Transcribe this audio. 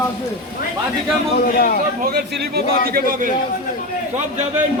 বাঁদিকে মন্দির, সব ভোগের শিল্প বাঁদিকে পাবে, সব যাবেন।